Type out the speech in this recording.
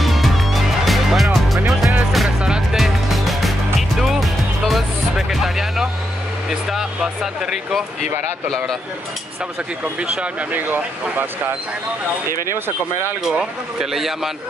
Bueno, venimos a este restaurante hindú, todo es vegetariano, está bastante rico y barato, la verdad. Estamos aquí con Vishal, mi amigo, con Pascal, y venimos a comer algo que le llaman